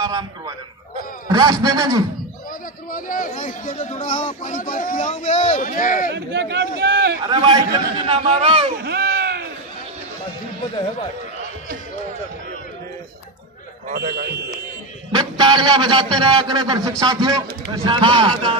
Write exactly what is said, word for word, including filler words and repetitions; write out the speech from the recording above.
आराम करवा देना। रेस्ट दे दें जी। थोड़ा पानी पानी पिलाओगे। अरे भाई जल्दी ना मारो। तालियां बजाते रहा करो दर्शक साथियों। हाँ।